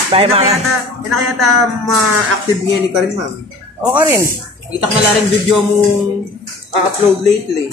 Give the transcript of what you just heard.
Bye, mga. E na ka yata ma-active ngeni karin, ma'am. O, karin. Kita ku na la ring video mung upload lately.